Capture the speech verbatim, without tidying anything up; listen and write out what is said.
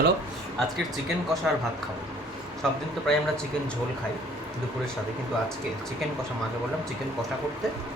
চলো আজকের চিকেন কষা আর ভাত খাবো। সব দিন তো প্রায় আমরা চিকেন ঝোল খাই দুপুরের সাথে, কিন্তু আজকে চিকেন কষা, মাকে বললাম চিকেন কষা করতে।